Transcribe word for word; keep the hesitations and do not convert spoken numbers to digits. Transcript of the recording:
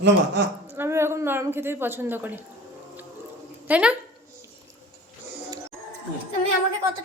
না মা, আহ। আমি এরকম নরম খেতেই পছন্দ করি, তাই না? তুমি আমাকে কত।